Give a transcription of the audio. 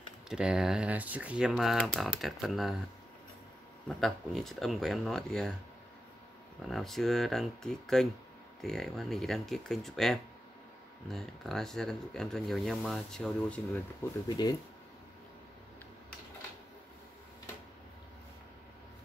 Thì để trước khi em vào test phần mắt đọc cũng như chất âm của em nó thì bạn nào chưa đăng ký kênh thì hãy hoan hỉ đăng ký kênh giúp em. Đấy, và like share kênh giúp em cho nhiều anh em chơi audio trên miền Tổ quốc được biết đến.